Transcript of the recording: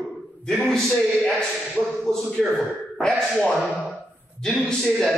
Didn't we say x, let's look carefully. X1, didn't we say that